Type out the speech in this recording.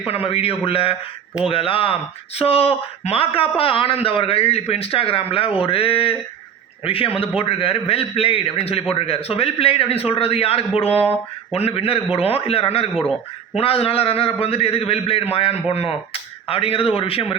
இப்போ நம்ம வீடியோக்குள்ளே போகலாம். ஸோ மாகாபா ஆனந்த் அவர்கள் இப்போ இன்ஸ்டாகிராமில் ஒரு விஷயம் வந்து போட்டிருக்காரு. வெல் பிளேட் அப்படின்னு சொல்லி போட்டிருக்காரு. So well plate அப்படின்னு சொல்கிறது யாருக்கு போடுவோம்? ஒன்று வின்னருக்கு போடுவோம், இல்லை ரன்னருக்கு போடுவோம். மூணாவது நாள் ரன்னர் வந்துட்டு எதுக்கு வெல் பிளேட் மாயான்னு போடணும் அப்படிங்கிறது ஒரு விஷயம்.